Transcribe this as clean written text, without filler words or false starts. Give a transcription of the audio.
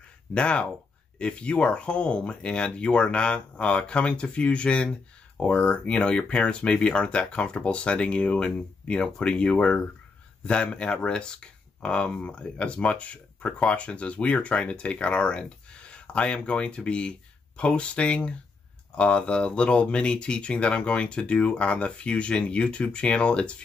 Now, if you are home and you are not coming to Fusion, or, you know, your parents maybe aren't that comfortable sending you and, you know, putting you or them at risk, as much precautions as we are trying to take on our end, I am going to be posting the little mini teaching that I'm going to do on the Fusion YouTube channel. It's